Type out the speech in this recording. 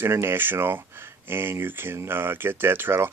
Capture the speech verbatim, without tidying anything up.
International, and you can uh, get that throttle.